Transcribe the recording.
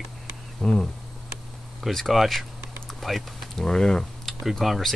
Good scotch. Pipe. Oh, yeah. Good conversation.